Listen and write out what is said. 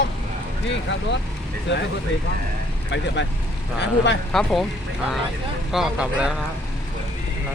นี่ขับรถเสือเป็นคนถือกล้อง ไปเถอะไป พูดไป ครับผม ก็กลับแล้วนะ